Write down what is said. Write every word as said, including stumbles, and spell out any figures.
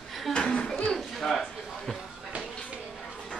Cut.